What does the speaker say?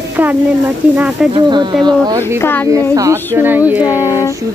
Carne macinata जो होते हैं वो और carne, साथ जो है ये शूज़।